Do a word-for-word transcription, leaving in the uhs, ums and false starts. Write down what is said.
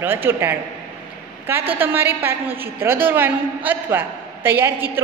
ચોંટાડો. કાં તો તમારે પાકનું ચિત્ર દોરવાનું અથવા તૈયાર ચિત્રો.